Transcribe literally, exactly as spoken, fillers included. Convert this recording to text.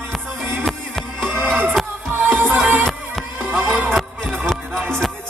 สวีวีวี อาบุญทั้งเป็นคงจะได้เสีย